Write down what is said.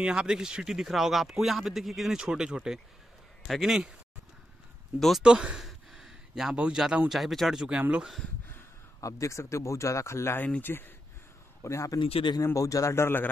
यहाँ पे देखिए सिटी दिख रहा होगा आपको, यहाँ पे देखिए कितने छोटे छोटे है कि नहीं दोस्तों। यहाँ बहुत ज़्यादा ऊंचाई पे चढ़ चुके हैं हम लोग, आप देख सकते हो बहुत ज़्यादा खल्ला है नीचे, और यहाँ पे नीचे देखने में बहुत ज़्यादा डर लग रहा है।